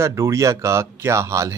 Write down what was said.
डोडिया का क्या हाल है।